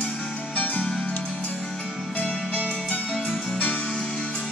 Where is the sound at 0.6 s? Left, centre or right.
Left.